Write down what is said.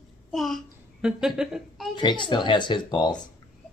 Yeah. Drake still has his balls.